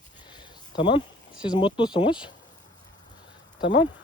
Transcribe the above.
Tamam. Siz mutlusunuz. Tamam.